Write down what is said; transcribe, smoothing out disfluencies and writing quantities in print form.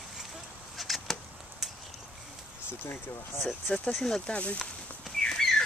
Se tiene que bajar. Se está haciendo tarde.